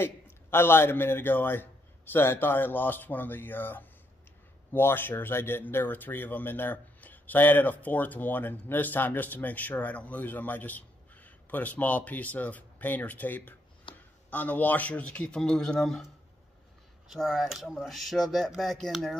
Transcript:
Hey, I lied a minute ago. I said I thought I lost one of the washers. I didn't. There were three of them in there. So I added a fourth one, and this time, just to make sure I don't lose them, I just put a small piece of painter's tape on the washers to keep from losing them. So, all right, so I'm gonna shove that back in there.